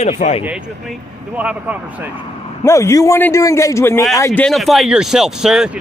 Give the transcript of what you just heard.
Identifying. Engage with me, then we'll have a conversation. No, you wanted to engage with me. Identify yourself, sir.